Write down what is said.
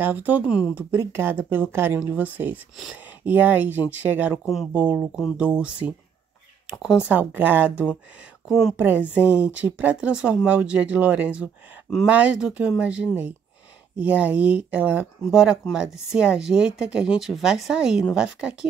Todo mundo, obrigada pelo carinho de vocês. E aí, gente, chegaram com bolo, com doce, com salgado, com um presente, para transformar o dia de Lorenzo mais do que eu imaginei. E aí, ela, bora, comadre, se ajeita que a gente vai sair, não vai ficar aqui.